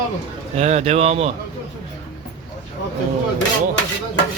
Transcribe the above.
He, devamı. Oo.